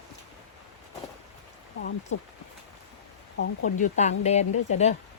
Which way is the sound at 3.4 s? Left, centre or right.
Centre.